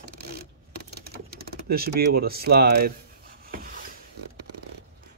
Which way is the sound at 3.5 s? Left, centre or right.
Right.